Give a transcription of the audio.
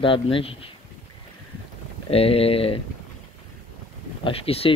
Né, gente? Acho que